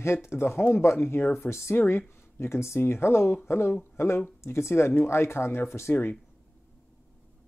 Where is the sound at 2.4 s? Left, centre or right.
Left.